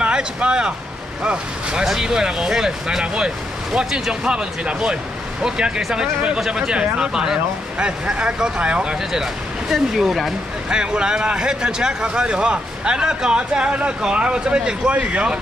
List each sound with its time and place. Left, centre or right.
0.0 s speech: centre
1.9 s speech: centre
9.2 s speech: centre
10.7 s speech: centre